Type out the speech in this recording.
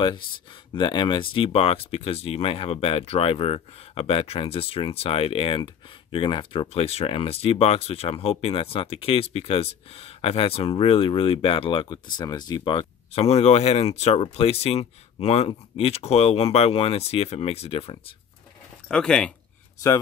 Replace the MSD box, because you might have a bad driver, a bad transistor inside, and you're gonna have to replace your MSD box, which I'm hoping that's not the case because I've had some really, really bad luck with this MSD box. So I'm gonna go ahead and start replacing each coil one by one and see if it makes a difference. Okay, so I've